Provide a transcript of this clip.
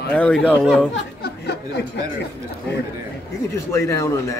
There we go, Lou. It'd have been better if you just poured it in. You can just lay down on that.